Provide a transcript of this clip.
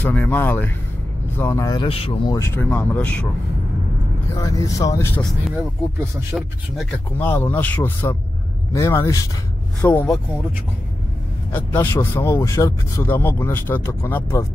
One male za onaj rešo moj što imam rešo. Ja nisam ništa snimio, evo kupio sam šerpicu nekakvu malu, našao sam, nema ništa, s ovom ovakvom ručkom. Eto, našao sam ovu šerpicu da mogu nešto eto ko napraviti.